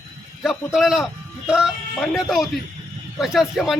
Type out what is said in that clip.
ज्या पुतळ्याला इथं मान्यता होती, प्रशासकीय मान्यता.